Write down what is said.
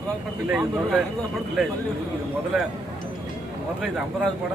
இல்லை, இது முதல்ல இது 50வது படம்.